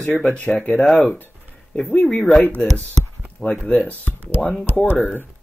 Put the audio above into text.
Here, but check it out. If we rewrite this like this, 1/4.